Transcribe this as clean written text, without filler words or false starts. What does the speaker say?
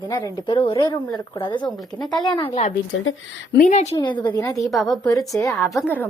ரெண்டு பேரும் ஒரே ரூம்ல இருக்கக்கூடாது, ஸோ உங்களுக்கு என்ன கல்யாணம் ஆகல அப்படின்னு சொல்லிட்டு மீனாட்சி வந்து பார்த்தீங்கன்னா தீபாவை பிரிச்சு அவங்க.